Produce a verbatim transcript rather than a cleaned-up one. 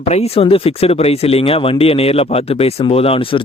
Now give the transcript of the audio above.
Price வந்து fixed price இல்லைங்க. வண்டியை நேரில் பார்த்து பேசும்போது அனுசரிச்சு.